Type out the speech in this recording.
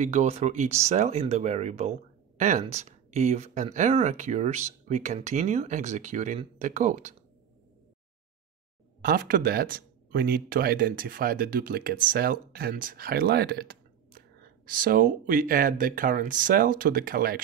We go through each cell in the variable, and if an error occurs, we continue executing the code. After that, we need to identify the duplicate cell and highlight it. So we add the current cell to the collection.